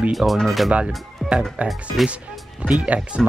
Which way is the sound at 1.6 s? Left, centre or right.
Right.